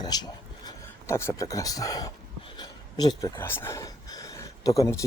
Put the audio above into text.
Хорошо. Так все прекрасно. Жизнь прекрасна. Только не в цій.